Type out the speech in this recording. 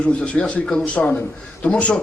Що я ще й калушанин. Тому що.